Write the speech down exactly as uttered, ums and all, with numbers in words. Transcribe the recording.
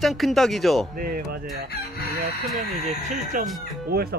가장 큰 닭이죠? 네, 맞아요. 얘가 크면 이제 칠 점 오에서.